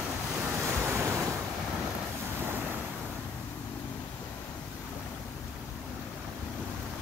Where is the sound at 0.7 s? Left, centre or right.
Right.